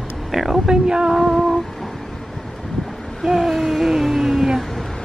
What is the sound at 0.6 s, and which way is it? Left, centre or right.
Speech, centre.